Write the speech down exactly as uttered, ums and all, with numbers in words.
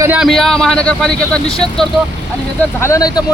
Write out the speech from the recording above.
आणि आम्ही या महानगरपालिकेचा निषेध करतो आणि हे जर झालं नाही तर.